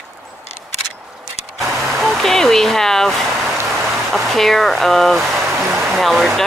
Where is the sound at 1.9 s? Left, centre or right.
Centre.